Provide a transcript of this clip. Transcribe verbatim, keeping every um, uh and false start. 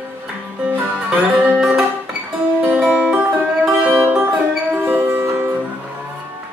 (no speech)